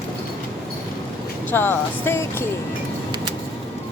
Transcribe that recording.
자, 스테이키.